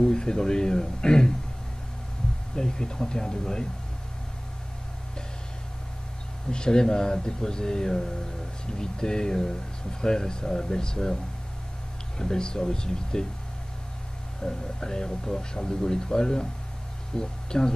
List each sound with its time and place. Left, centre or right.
0.0 s speech: centre
2.5 s speech: centre
6.5 s speech: centre
12.2 s speech: centre
14.4 s speech: centre